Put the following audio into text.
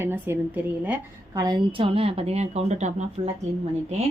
என்ன செய்யறதுன்னு தெரியல. காலையில் எழுந்தோடனே பார்த்தீங்கன்னா கவுண்டர் டாப்லாம் ஃபுல்லாக க்ளீன் பண்ணிட்டேன்.